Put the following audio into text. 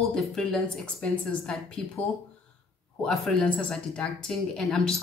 The freelance expenses that people who are freelancers are deducting, and I'm just